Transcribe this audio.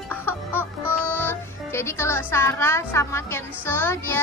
Oh. Jadi kalau Sarah sama Kenzo dia